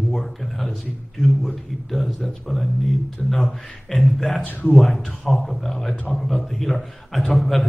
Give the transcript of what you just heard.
Work and how does he do what he does? That's what I need to know. And that's who I talk about. I talk about the healer. I talk about